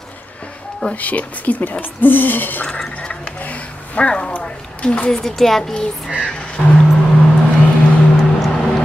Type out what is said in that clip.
Oh shit, excuse me, Tess. This is the Dabbies.